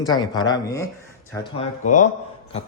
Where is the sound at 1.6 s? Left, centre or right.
Left.